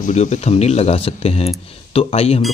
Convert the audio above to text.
Video पे thumbnail लगा सकते हैं। तो आइए हम लोग।